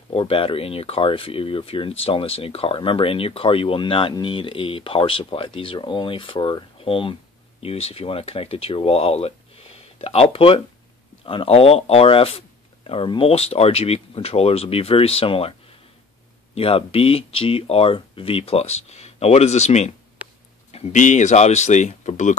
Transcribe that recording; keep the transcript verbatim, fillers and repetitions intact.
Or battery in your car if you're, if you're installing this in your car. Remember, in your car you will not need a power supply. These are only for home use if you want to connect it to your wall outlet. The output on all R F or most R G B controllers will be very similar. You have B, G, R, V plus. Now what does this mean? B is obviously for blue